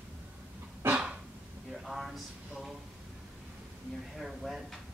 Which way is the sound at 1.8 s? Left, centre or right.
Centre.